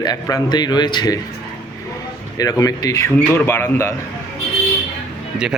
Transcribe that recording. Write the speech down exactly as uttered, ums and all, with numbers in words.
এক প্রান্তেই রয়েছে এরকম একটি সুন্দর বারান্দা, যেখানে।